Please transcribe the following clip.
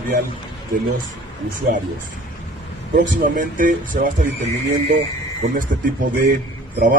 Vial de los usuarios. Próximamente se va a estar interviniendo con este tipo de trabajo.